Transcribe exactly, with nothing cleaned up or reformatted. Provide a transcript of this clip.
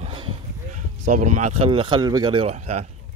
صبر معاد، خل خل البقر يروح، تعال.